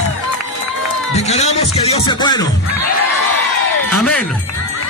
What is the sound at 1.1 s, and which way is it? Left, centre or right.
Speech, centre.